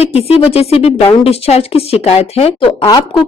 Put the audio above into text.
किसी वजह से भी ब्राउन डिस्चार्ज की शिकायत है तो आपको